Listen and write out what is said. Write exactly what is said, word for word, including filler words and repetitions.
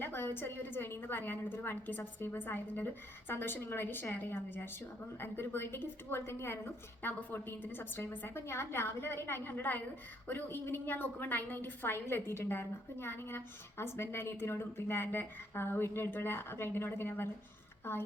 ചെറിയൊരു ജേണി എന്ന് പറയാനുള്ളത് ഒരു one K subscribers ആയതിന്റെ ഒരു സന്തോഷം നിങ്ങളുമായിട്ട് ഷെയർ ചെയ്യാമെന്ന് വിചാരിച്ചു. അപ്പം എനിക്കൊരു ബർത്ത്ഡേ ഗിഫ്റ്റ് പോലെ തന്നെയായിരുന്നു നവംബർ ഫോർട്ടീൻത്തിന് സബ്സ്ക്രൈബേഴ്സ് ആയി. അപ്പോൾ ഞാൻ രാവിലെ വരെ നയൻ ഹൺഡ്രഡ് ആയിരുന്നു. ഒരു ഈവനിങ് ഞാൻ നോക്കുമ്പോൾ നയൻ നയൻറ്റി ഫൈവിൽ എത്തിയിട്ടുണ്ടായിരുന്നു. അപ്പോൾ ഞാനിങ്ങനെ ഹസ്ബൻഡിന്റെ അനിയത്തിനോടും പിന്നെ എന്റെ വീടിന്റെ അടുത്തുള്ള ഫ്രണ്ടിനോടൊക്കെ ഞാൻ പറഞ്ഞു.